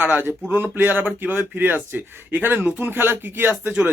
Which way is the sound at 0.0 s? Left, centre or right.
Right.